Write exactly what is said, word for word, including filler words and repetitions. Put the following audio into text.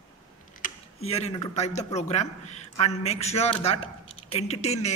Here you need to type the program and make sure that entity name.